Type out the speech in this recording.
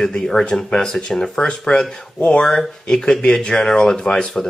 The urgent message in the first spread, or it could be a general advice for the